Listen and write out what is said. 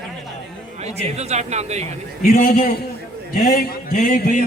ఈరోజు జై జై భీమ్.